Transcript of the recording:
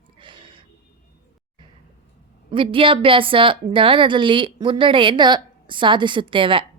ವಿದ್ಯಾಭ್ಯಾಸ, ಜ್ಞಾನದಲ್ಲಿ ಮುನ್ನಡೆಯನ್ನು ಸಾಧಿಸುತ್ತೇವೆ.